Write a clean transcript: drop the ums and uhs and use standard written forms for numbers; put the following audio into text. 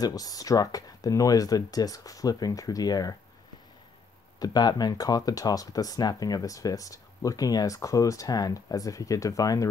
It was struck, the noise of the disc flipping through the air. The Batman caught the toss with a snapping of his fist, looking at his closed hand as if he could divine the